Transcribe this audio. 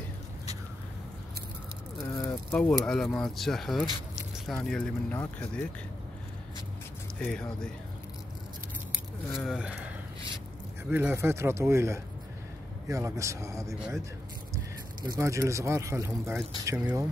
تطول على ما تزهر. الثانية اللي من هناك هذيك، اي هذه يبي لها فترة طويلة. يلا قصها هذه بعد، والباقي الصغار خلهم بعد كم يوم.